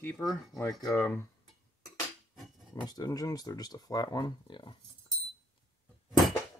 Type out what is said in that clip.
Keeper, like most engines, they're just a flat one. Yeah.